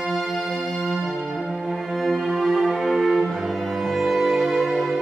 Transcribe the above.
(no speech)